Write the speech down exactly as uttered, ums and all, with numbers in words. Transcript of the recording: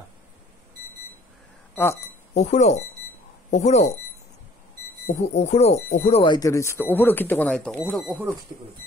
あ、お風呂、お風呂、おふ、お風呂、お風呂沸いてる。ちょっとお風呂切ってこないと。お風呂、お風呂切ってくる。